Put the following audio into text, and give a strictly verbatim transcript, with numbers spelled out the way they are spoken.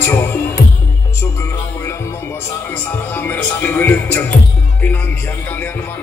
Sugeng rawuh lan monggo sareng-sareng amirsani wilujeng pinanggihan kalian.